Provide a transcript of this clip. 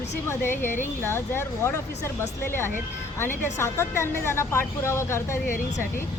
मध्ये हिअरिंगला जर ward officer बसलेले आहेत आणि ते सातत्याने त्यांना पाठपुरावा करतात हिअरिंगसाठी.